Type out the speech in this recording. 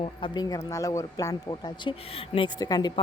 அப்படிங்கிறதுனால ஒரு பிளான் போட்டாச்சு. நெக்ஸ்ட்டு கண்டிப்பாக.